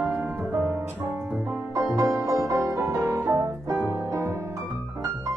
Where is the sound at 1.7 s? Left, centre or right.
Right.